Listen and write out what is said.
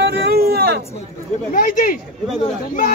ميدي.